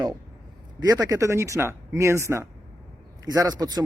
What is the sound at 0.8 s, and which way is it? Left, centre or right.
A woman's voice, right.